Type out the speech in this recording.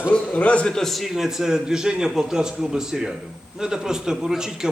Развито сильное це движение в Полтавской области рядом. Надо просто поручить.